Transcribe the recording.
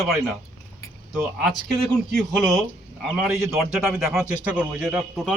পারি না। তো আজকে দেখুন কি হলো, আমার এই যে দরজাটা আমি দেখানোর চেষ্টা করবো, এই যে এটা টোটাল।